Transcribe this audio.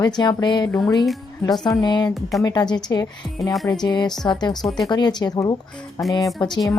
હવે જે આપણે ડુંગળી, લસણ ને ટમેટાં જે છે એને આપણે જે સાથે સોતે કરીએ છીએ થોડુંક અને પછી એમાં.